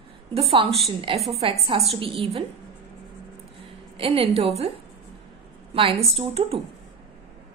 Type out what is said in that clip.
The function f of x has to be even in interval -2 to 2.